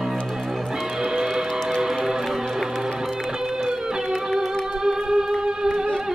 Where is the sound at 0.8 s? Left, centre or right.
Right.